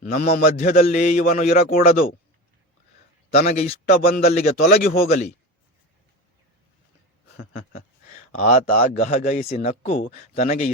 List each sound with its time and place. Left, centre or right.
0.0 s a man's voice: left
3.3 s a man's voice: left
8.3 s a man's voice: left